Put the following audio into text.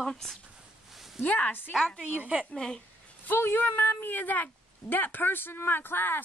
Yeah, I see. After you hit me. Fool, you remind me of that person in my class.